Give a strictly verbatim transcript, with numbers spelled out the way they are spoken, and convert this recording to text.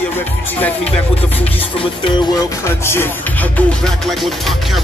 A refugee like me back with the Fugees from a third world country. I go back like when Pac.